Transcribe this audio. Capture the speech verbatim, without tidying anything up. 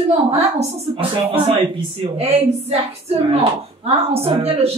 Hein, on sent ce On sent, on sent épicé. On- Exactement. Hein, on sent bien le.